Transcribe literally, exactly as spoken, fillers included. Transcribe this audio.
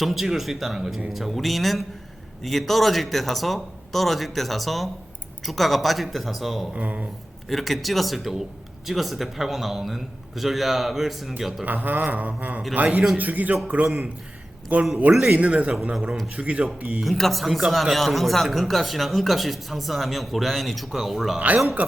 점 찍을 수 있다는 거지. 음. 자, 우리는 이게 떨어질 때 사서 떨어질 때 사서 주가가 빠질 때 사서 어. 이렇게 찍었을 때 오- 찍었을 때 팔고 나오는 그 전략을 쓰는 게 어떨까? 아하, 아하. 아, 이런 이런 얘기지. 주기적 그런 건 원래 있는 회사구나. 그럼 주기적 이 금값 상승하면 항상 같은 거 있잖아. 금값이랑 은값이 상승하면 고려아연이 주가가 올라. 아연값.